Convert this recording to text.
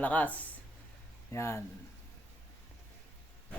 Lakas. Yan.